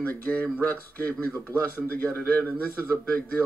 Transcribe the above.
The game. Rex gave me the blessing to get it in, and this is a big deal.